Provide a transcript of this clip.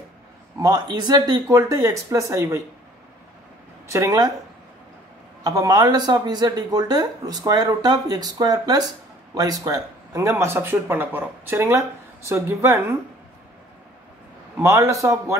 Z equal to x plus iy, சரிங்களா? அப்போ modulus of z equal to square root of x square plus y square அங்கே substitute பண்ண போகிறோம், சரிங்களா? So given modulus of 1.